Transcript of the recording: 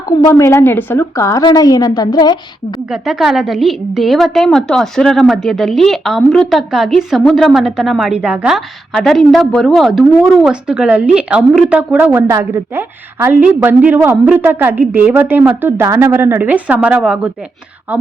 ಕುಂಭಮೇಳ ನಡೆಸಲು ಕಾರಣ ಏನಂತಂದರೆ, ಗತಕಾಲದಲ್ಲಿ ದೇವತೆ ಮತ್ತು ಅಸುರರ ಮಧ್ಯದಲ್ಲಿ ಅಮೃತಕ್ಕಾಗಿ ಸಮುದ್ರ ಮಂಥನ ಮಾಡಿದಾಗ ಅದರಿಂದ ಬರುವ 13 ವಸ್ತುಗಳಲ್ಲಿ ಅಮೃತ ಕೂಡ ಒಂದಾಗಿರುತ್ತೆ. ಅಲ್ಲಿ ಬಂದಿರುವ ಅಮೃತಕ್ಕಾಗಿ ದೇವತೆ ಮತ್ತು ದಾನವರ ನಡುವೆ ಸಮರವಾಗುತ್ತೆ.